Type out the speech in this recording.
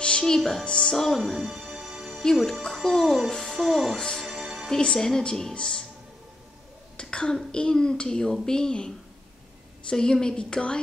Sheba, Solomon, you would call forth these energies to come into your being so you may be guided.